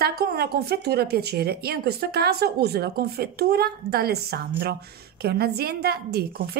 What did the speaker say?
Con una confettura a piacere. Io in questo caso uso la confettura d'Alessandro, che è un'azienda di confettura.